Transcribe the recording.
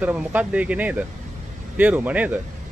මොකක්ද ඒකේ නේද? තේරුම නේද?